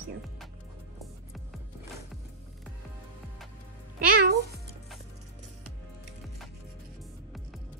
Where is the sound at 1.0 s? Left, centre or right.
Centre.